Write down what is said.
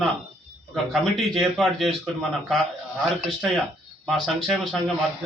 ఒక కమిటీ ఏర్పాటు చేసుకుని మన ఆర్ కృష్ణయ్య మా సంక్షేమ సంఘం.